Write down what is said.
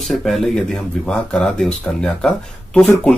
से पहले यदि हम विवाह करा दें उस कन्या का, तो फिर कुंडली।